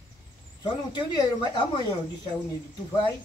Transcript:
Só não tenho dinheiro, mas amanhã, eu disse ao Unido, tu vai?